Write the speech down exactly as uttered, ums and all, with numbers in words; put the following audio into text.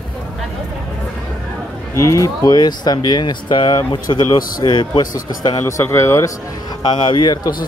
Y pues también está muchos de los eh, puestos que están a los alrededores han abierto sus